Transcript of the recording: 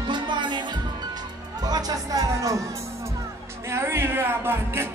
Good morning. But watch your style now. Me a real raw band. Get